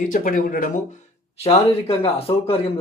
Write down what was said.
నీచపడి ఉండడము, శారీరకంగా అసౌకర్యం.